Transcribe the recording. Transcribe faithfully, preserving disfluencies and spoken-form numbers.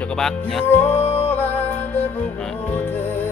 Cho các bác nhé.